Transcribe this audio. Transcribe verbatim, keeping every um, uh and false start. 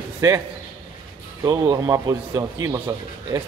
Certo? Deixa eu arrumar a posição aqui, moçada. Essa.